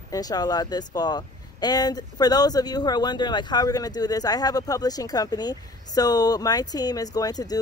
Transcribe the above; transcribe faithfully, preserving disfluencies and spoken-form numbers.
inshallah, this fall. And for those of you who are wondering like how we're gonna do this, I have a publishing company. So my team is going to do